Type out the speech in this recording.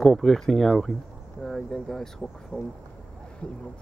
Kop richting jou ging. Ja, ik denk dat hij schrok van iemand.